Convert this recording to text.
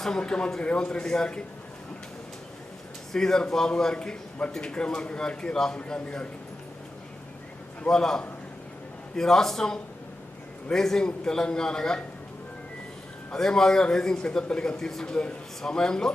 ముఖ్యమంత్రి రేవంత్ రెడ్డి గారికి, శ్రీధర్ బాబు గారికి, భట్టి విక్రమార్క గారికి, రాహుల్ గాంధీ గారికి ఇవాళ ఈ రాష్ట్రం రేజింగ్ తెలంగాణగా, అదే మాదిరిగా రేజింగ్ పెద్దపల్లిగా తీర్చిదిద్దే సమయంలో.